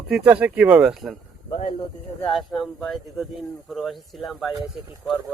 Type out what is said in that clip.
লতি চাষে কিভাবে আসলেন? ভাই লতি চাষে আসলাম ভাই, দীর্ঘদিন প্রবাসী ছিলাম, বাড়ি এসে কি করবো।